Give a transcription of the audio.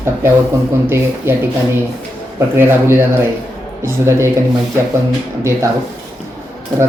टप्प्यावर कोणकोणते या ठिकाणी प्रक्रिया राबवली जाणार आहे याचीसुद्धा त्या ठिकाणी माहिती आपण देत आहोत. तर.